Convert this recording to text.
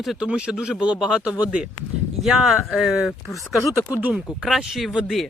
Тому що дуже було багато води. Я скажу таку думку: кращої води.